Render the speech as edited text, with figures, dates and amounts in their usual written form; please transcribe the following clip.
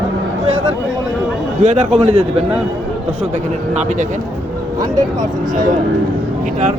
2000 কমলে দিয়ে দিবেন না? দর্শক দেখেন, এটা নাভি দেখেন। 100%। এবং এটার।